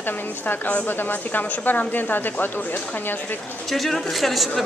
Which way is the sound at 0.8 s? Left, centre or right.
Left.